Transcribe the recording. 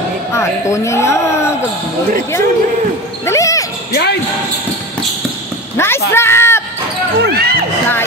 Ato niya ya. Gagawin. Dali! Behind! Nice drop! Nice.